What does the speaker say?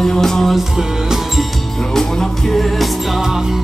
Yo no espero una fiesta.